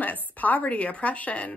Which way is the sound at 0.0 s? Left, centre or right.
Left.